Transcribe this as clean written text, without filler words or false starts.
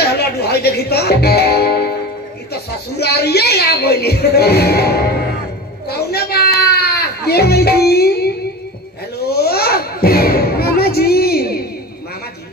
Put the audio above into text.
लड्डू है देखी तो ई तो ससुरारिये आ गइली। कौने बा? के है जी? हेलो। मामा जी। मामा जी।